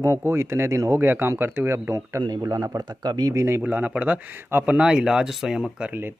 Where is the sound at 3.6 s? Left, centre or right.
Right.